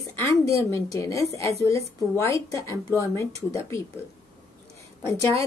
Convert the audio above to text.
And their maintenance as well as provide the employment to the people. Panchayat.